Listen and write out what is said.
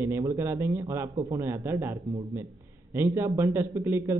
Enable करा देंगे और आपका फ़ोन आ जाता है डार्क मोड में। यहीं से आप वन टच पे क्लिक कर।